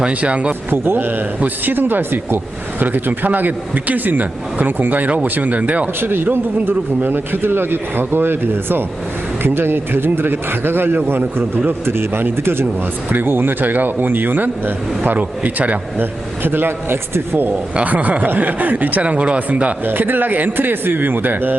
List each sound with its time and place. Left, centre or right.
0.0 s speech: right
0.7 s speech: right
6.0 s speech: right
17.7 s speech: right
19.8 s speech: right